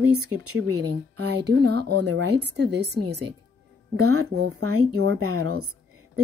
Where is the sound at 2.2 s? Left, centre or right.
Right.